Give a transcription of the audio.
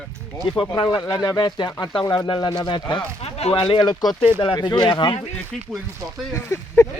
Il faut prendre la navette, hein, attendre la navette, hein, pour aller à l'autre côté de la rivière, hein. Les filles pouvaient nous porter, hein.